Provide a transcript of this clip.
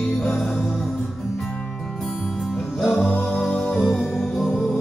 Alone.